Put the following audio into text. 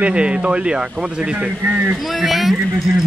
De todo el día, ¿cómo te sentiste? Muy bien.